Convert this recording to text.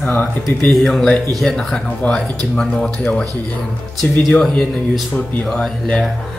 Ipi pi hijongle ihetna khat uva ikimano thei u ahin. Hiche video hi na useful pi u ahile.